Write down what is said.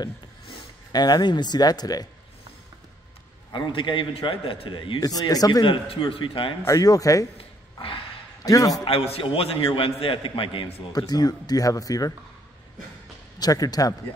And I didn't even see that today. I don't think I even tried that today. Usually I give that 2 or 3 times. Are you okay? I wasn't here Wednesday. I think my game's a little But do you have a fever? Check your temp. Yeah.